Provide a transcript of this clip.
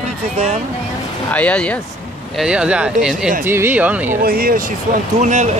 Princess Diana? Ah, yeah, yes. Yeah, in TV only. Over here, she's one tunnel.